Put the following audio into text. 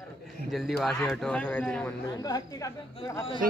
जल्दी वहाँ से हटो, असं काहीतरी म्हणलं.